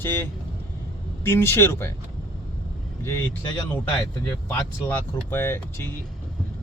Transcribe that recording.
300 रुपये, म्हणजे इथल्या ज्या नोटा आहेत, म्हणजे 5 लाख रुपयाची.